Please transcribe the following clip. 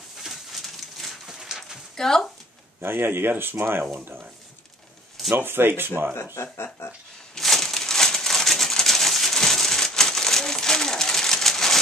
Go. Now, yeah, you got to smile one time. No fake smiles.